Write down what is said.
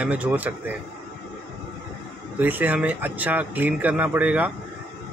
Damage हो सकते हैं। तो इसे हमें अच्छा क्लीन करना पड़ेगा।